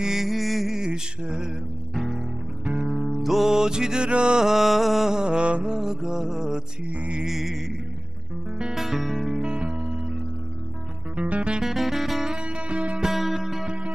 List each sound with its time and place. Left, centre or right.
0.0 s music: centre
0.7 s mantra: centre
2.0 s music: centre
4.5 s music: centre; by 5.8 s right
5.8 s music: centre
6.9 s music: right
7.2 s music: centre
8.7 s music: centre
9.4 s music: centre
11.1 s music: right
11.6 s music: centre
12.4 s music: right
13.0 s music: centre